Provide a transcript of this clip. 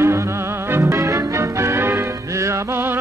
Mi amor.